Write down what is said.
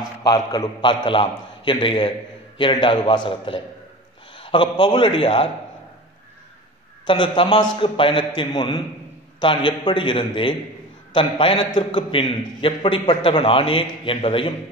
பார்க்கலாம் இன்றைய இரண்டாவது வாசகத்தில். ஆக பவுலடியார் தனது தமாஸ்கு பயணத்தின் முன் தான் எப்படி இருந்தேன், தன் பயணத்திற்கு பின் எப்படிப்பட்டவன் ஆனேன் என்பதையும்.